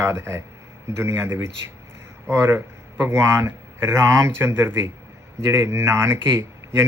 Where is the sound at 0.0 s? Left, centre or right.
Right.